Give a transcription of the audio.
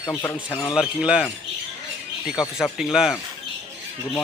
வணக்கம் ஃப்ரெண்ட்ஸ், நல்லா இருக்கீங்களா? டீ காஃபி சாப்பிட்டீங்களா? Good morning.